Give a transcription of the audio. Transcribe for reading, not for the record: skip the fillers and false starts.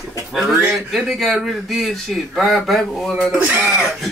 For real? That nigga really did shit. Buy baby oil out of fire.